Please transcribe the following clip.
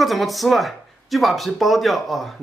这怎么吃呢？就把皮剥掉啊。